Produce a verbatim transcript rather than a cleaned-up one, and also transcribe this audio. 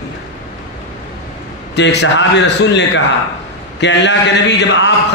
तो एक सहाबी रसूल ने कहा कि अल्लाह के नबी, जब आप।